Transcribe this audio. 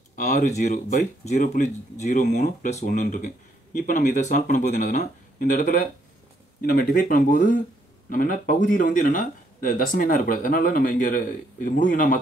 60 by 0.03 plus 1ன்னு இருக்கு. இப்போ நம்ம இதை சால்வ் பண்ணும்போது என்னதுன்னா, இந்த இடத்துல நம்ம டிவைட் பண்ணும்போது நம்ம என்ன பகுதியில் வந்து என்னென்னா தசம என்ன இருக்கக்கூடாது. அதனால நம்ம இங்கே இது முழு என்ன.